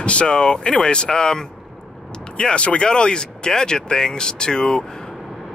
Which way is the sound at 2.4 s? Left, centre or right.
Left.